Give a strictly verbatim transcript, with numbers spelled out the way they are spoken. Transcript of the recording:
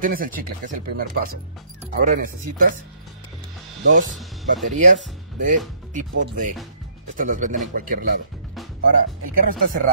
Tienes el chicle, que es el primer paso. Ahora necesitas dos baterías de tipo D. Estas las venden en cualquier lado. Ahora, el carro está cerrado.